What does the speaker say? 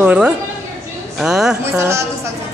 ¿Verdad? Ah, Muy salada tu salsa.